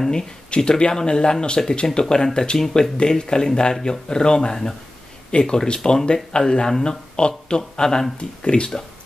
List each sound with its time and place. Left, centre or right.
0.1 s speech: left